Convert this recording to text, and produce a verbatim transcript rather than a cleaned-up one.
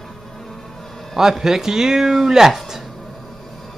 I pick you left.